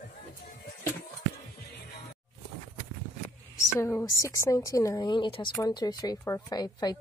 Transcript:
So $6.99. It has 1, 2, 3, 4, 5, 5.